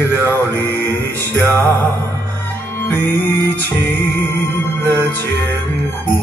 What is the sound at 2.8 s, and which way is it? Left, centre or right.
Music, left.